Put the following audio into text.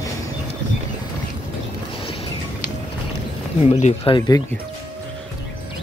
બધી ખાઈ ભેગી.